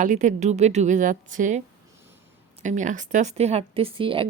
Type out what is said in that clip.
বালিতে ডুবে ডুবে যাচ্ছে। আমি আস্তে আস্তে হাঁটতেছি।